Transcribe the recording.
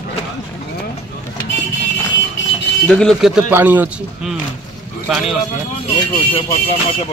ଦେଖିଲ କେତେ ପାଣି ଅଛି। ପାଣି ଅଛି।